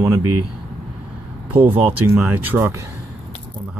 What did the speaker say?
Want to be pole vaulting my truck on the